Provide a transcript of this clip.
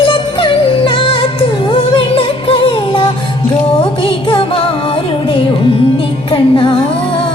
കണ്ണാ തൂവെണ്ണ കള്ള ഗോപികമാരുടെ ഉണ്ണിക്കണ്ണാ.